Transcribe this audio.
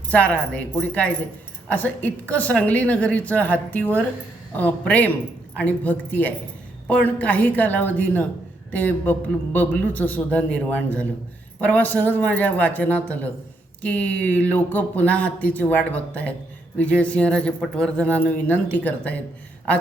चारा दे, कोणी काय दे, असं इतकं सांगली नगरीचं हत्तीवर प्रेम आणि भक्ती आहे. पण काही कालावधीनं ते बबलूचं सुद्धा निर्वाण झालं. परवा सहज माझ्या वाचनात आलं की लोक पुन्हा हत्तीची वाट बघतायत, विजयसिंहराजे पटवर्धनांना विनंती करतायत. आज.